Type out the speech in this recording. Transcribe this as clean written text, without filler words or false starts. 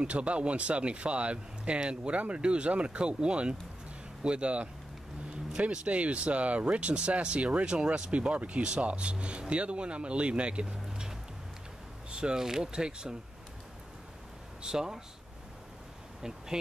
To about 175, and what I'm going to do is I'm going to coat one with Famous Dave's Rich and Sassy Original Recipe Barbecue Sauce. The other one I'm going to leave naked. So we'll take some sauce and paint.